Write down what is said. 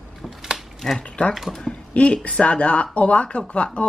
Eto tako. I sada ovakav